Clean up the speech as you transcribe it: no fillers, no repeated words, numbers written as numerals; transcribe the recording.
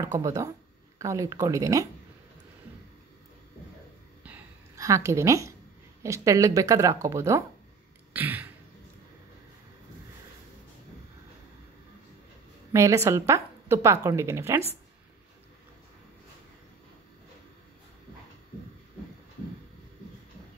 ಮಾಡ್ಕೊಬೋದು. ಕಾಲು ಇಟ್ಕೊಂಡಿದ್ದೀನಿ, ಹಾಕಿದ್ದೀನಿ. ಎಷ್ಟು ತೆಳ್ಳಗೆ ಬೇಕಾದರೂ ಹಾಕ್ಕೋಬೋದು. ಮೇಲೆ ಸ್ವಲ್ಪ ತುಪ್ಪ ಹಾಕ್ಕೊಂಡಿದ್ದೀನಿ ಫ್ರೆಂಡ್ಸ್.